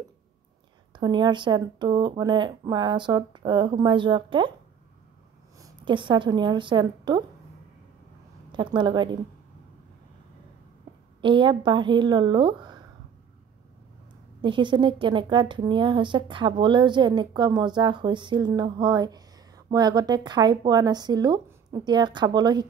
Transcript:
ধনিয়াৰ চেণ্টটো মানে মাছত সোমাই যোৱাকৈ কেঁচা ধনিয়াৰ চেণ্টটো ঢাকনা লগাই দিম। এয়া বাঢ়ি ল'লোঁ। দেখিছেনে কেনেকুৱা ধুনীয়া হৈছে? খাবলৈও যে এনেকুৱা মজা হৈছিল নহয়, মই আগতে খাই পোৱা নাছিলোঁ, এতিয়া খাবলৈ।